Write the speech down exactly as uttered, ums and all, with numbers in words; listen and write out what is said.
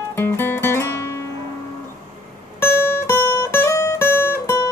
(no speech)